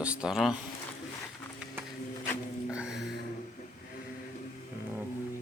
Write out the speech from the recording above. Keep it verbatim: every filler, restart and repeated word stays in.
Стара. Ну,